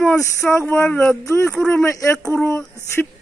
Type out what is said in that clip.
सकभर दुई कुरोमा एक कुरो।